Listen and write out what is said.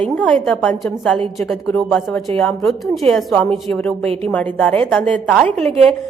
ಲಿಂಗಾಯತ ಪಂಚಮಸಾಲಿ ಜಗದ್ಗುರು ಬಸವಜಯ ಮೃತ್ಯುಂಜಯ ಸ್ವಾಮೀಜಿಯವರು ಭೇಟಿ ಮಾಡಿದ್ದಾರೆ. ತಂದೆ ತಾಯಿಗಳಿಗೆ